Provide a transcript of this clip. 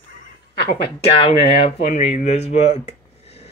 Oh my god, I'm gonna have fun reading this book.